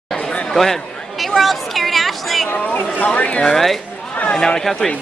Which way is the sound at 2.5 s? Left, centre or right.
Left.